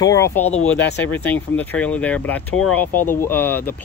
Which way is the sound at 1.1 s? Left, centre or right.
Centre.